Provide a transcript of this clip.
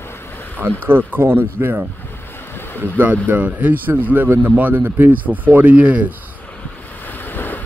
On Kirk Cornish there, is that the Haitians live in the mud and the peace for 40 years.